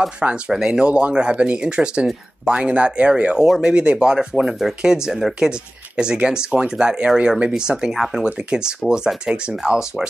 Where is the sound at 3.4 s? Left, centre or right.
Centre.